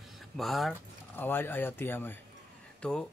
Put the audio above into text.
बाहर आवाज़ आ जाती है हमें। तो।